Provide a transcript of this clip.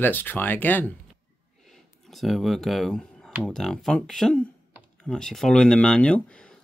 Let's try again. So we'll go hold down function. I'm actually following the manual.